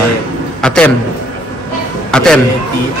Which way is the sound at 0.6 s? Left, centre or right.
Centre.